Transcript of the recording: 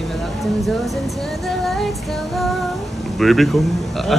Lock them doors and turn the lights down low. Baby, come.